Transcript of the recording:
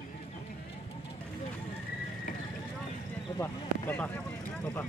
Papa, papa, papa.